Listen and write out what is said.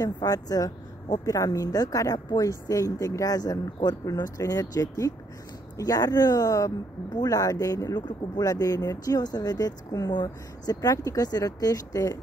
În față o piramidă care apoi se integrează în corpul nostru energetic, iar lucru cu bula de energie, o să vedeți cum se practică, se rotește.